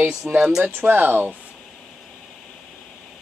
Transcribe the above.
Case number 12.